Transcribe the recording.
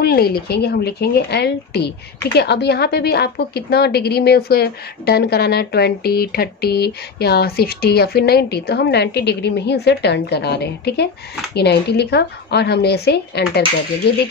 नहीं लिखेंगे, हम लिखेंगे LT, ठीक है। अब यहाँ पे भी आपको कितना डिग्री में उसे टर्न कराना है, 20, 30 या 60 या फिर 90, तो हम 90 डिग्री में ही उसे टर्न करा रहे हैं, ठीक है। ये 90 लिखा और हमने इसे एंटर कर दिया। ये देखिए।